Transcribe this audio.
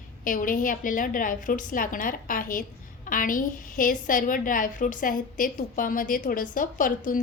एवढे हे आपल्याला ड्रायफ्रूट्स लागणार आहेत. आणि हे सर्व ड्रायफ्रूट्स आहेत ते तुपामध्ये थोडंसं परतून.